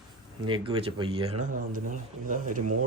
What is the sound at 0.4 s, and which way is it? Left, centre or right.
Speech, centre.